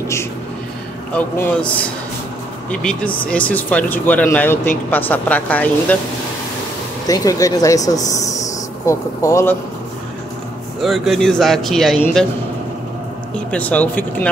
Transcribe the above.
Algumas bebidas, esses fardos de Guaraná eu tenho que passar pra cá ainda. Tem que organizar essas Coca-Cola. Organizar aqui ainda. E, pessoal, eu fico aqui na